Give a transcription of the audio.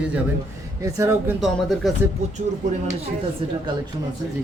যাবেন। এছাড়াও কিন্তু আমাদের কাছে প্রচুর পরিমাণে সীতা সেটের কালেকশন আছে।